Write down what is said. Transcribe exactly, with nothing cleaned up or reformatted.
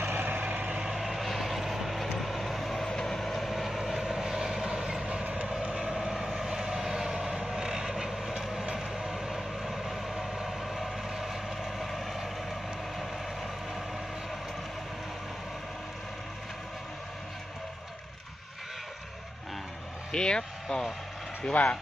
อ่าโอเคครับก็ถือว่า